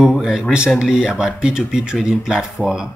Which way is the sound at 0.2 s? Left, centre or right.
Centre.